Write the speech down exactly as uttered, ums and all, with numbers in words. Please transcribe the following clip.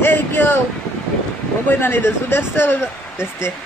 Hey girl, what going on in the zoo? That's still this day.